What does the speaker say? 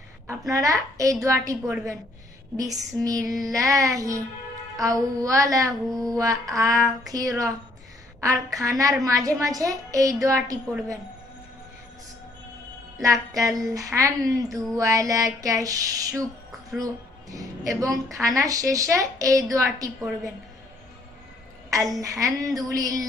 আপনারা এই দোয়াটি পড়বেন, বিসমিল্লাহি আউয়ালাহু ওয়া আখিরাহ। আর খানার মাঝে মাঝে এই দোয়াটি পড়বেন, লাকাল হামদু ওয়া লাকাশ শুকরু। এবং খানার শেষে এই দোয়াটি পড়বেন, আলহামদুলিল্লাহ।